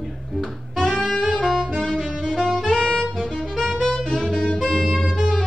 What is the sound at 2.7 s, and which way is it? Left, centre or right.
Saxophone, centre.